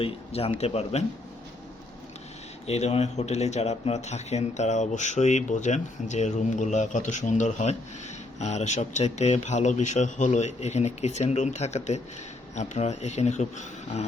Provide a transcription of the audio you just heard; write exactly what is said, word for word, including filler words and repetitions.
জানতে পারবেন। এই ধরনের হোটেলে যারা আপনারা থাকেন তারা অবশ্যই বোঝেন যে রুমগুলো কত সুন্দর হয়। আর সবচাইতে ভালো বিষয় হলো এখানে কিচেন রুম থাকাতে আপনারা এখানে খুব।